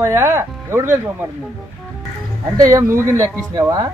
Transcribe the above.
ఎవడు మీద పొమ్మంటుంది అంటే ఏం నువ్వు గిన్నె లెక్కిచ్చినావా?